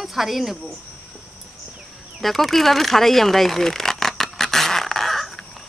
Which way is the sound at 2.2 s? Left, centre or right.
Centre.